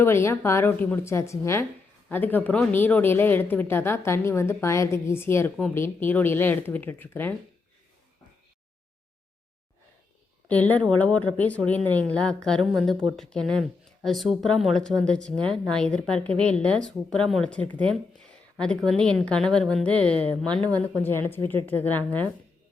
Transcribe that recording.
ஒரு வழியாக பாரோட்டி முடிச்சாச்சுங்க. அதுக்கப்புறம் நீரோடியெல்லாம் எடுத்து விட்டால் தான் தண்ணி வந்து பாயறதுக்கு ஈஸியாக இருக்கும் அப்படின்னு நீரோடியெல்லாம் எடுத்து விட்டுட்ருக்கிறேன். டெல்லர் உழ ஓட்டுறப்பயே சொல்லியிருந்தேங்களா கரும்பு வந்து போட்டிருக்கேன்னு. அது சூப்பராக முளைச்சி வந்துருச்சுங்க. நான் எதிர்பார்க்கவே இல்லை, சூப்பராக முளைச்சிருக்குது. அதுக்கு வந்து என் கணவர் வந்து மண் வந்து கொஞ்சம் இணைச்சி விட்டுட்ருக்குறாங்க.